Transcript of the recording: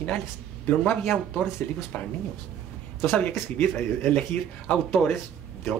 Pero no había autores de libros para niños. Entonces había que elegir autores de